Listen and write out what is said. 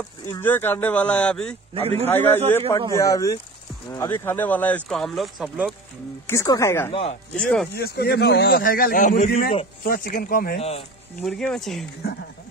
Enjoy करने वाला है अभी। अभी खाएगा ये, पक गया अभी। अभी खाने वाला है इसको हम लोग सब लोग। किसको खाएगा? इसको। ये मुर्गी को खाएगा, लेकिन मुर्गी में थोड़ा चिकन कम है। मुर्गी में चिकन।